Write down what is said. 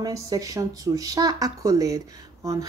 Comment section to share accolade on.